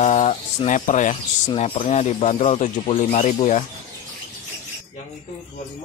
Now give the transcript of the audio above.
Snapper ya, snappernya dibanderol 75.000 ya. Yang itu 25.